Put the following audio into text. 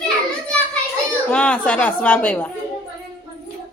હા, સરસ, વાહ ભાઈ વાહ.